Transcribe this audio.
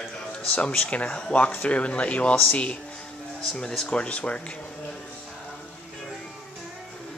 So I'm just going to walk through and let you all see some of this gorgeous work.